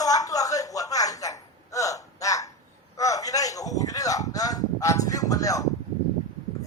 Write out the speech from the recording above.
อนตัวเคยบวชมาคือกัน เออนะ วินัยก็ฮู้อยู่เด้อล่ะนะ อาจสิลืมหมดแล้ว